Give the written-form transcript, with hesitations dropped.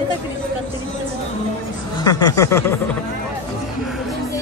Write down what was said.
贅沢に使ってる人も。